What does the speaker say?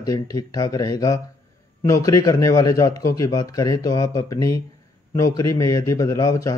दिन ठीक ठाक रहेगा। नौकरी करने वाले जातकों की बात करें तो आप अपनी नौकरी में यदि बदलाव चाहते।